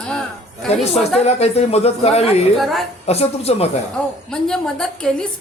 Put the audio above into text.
त्यांनी संस्थेला काहीतरी मदत करावी असं तुमचं मत आहे. हो, म्हणजे मदत केलीच.